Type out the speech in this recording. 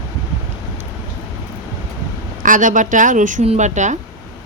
আদা বাটা, রসুন বাটা।